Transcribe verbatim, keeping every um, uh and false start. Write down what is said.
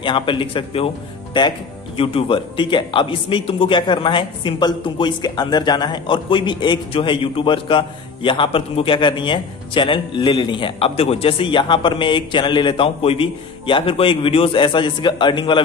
यहाँ पर लिख सकते हो टेक यूट्यूबर, ठीक है। अब इसमें तुमको क्या करना है, सिंपल तुमको इसके अंदर जाना है और कोई भी एक जो है यूट्यूबर का यहाँ पर तुमको क्या करनी है, चैनल ले लेनी है। अब देखो जैसे यहाँ पर मैं एक चैनल ले लेता हूँ कोई भी, या फिर कोई एक वीडियोस ऐसा जैसे कि अर्निंग वाला।